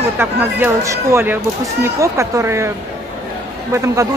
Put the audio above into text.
Вот так у нас делают в школе выпускников, которые в этом году.